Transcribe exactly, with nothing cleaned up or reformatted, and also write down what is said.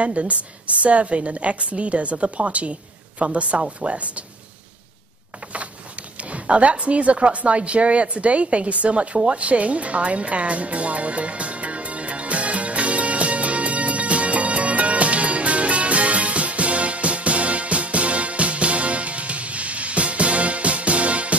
Independents serving and ex-leaders of the party from the Southwest. Now that's news across Nigeria today. Thank you so much for watching. I'm Anne Nwawado.